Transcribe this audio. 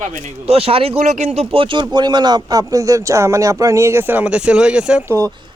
তো শাড়িগুলো কিন্তু প্রচুর পরিমাণ আপনাদের মানে আপনারা নিয়ে গেছেন, আমাদের সেল হয়ে গেছে। তো।